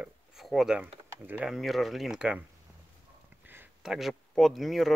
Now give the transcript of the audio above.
Входа для MirrorLink. Также под Mirror.